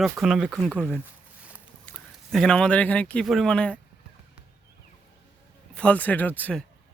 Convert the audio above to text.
রক্ষণাবেক্ষণ করবেন। দেখেন আমাদের এখানে কি পরিমাণে ফল সেট হচ্ছে।